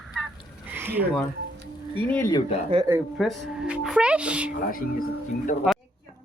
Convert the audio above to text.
কি নিয়ে এলি ওটা? ফ্রেশ। ফ্রেশ। সারা সিং এসে চিন্তা।